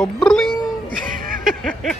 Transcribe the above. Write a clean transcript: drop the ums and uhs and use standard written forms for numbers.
Bling.